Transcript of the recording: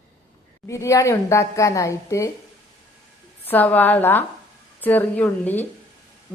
ബിരിയാണി ഉണ്ടാക്കാനായിട്ട് സവാള, ചെറിയുള്ളി,